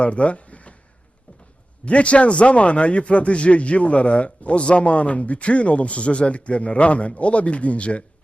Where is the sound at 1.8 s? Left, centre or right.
Left.